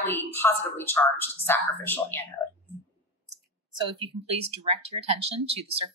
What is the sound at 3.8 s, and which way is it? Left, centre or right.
Speech, centre.